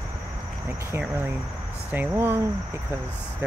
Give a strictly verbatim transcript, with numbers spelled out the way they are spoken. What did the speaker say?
I can't really stay long because they're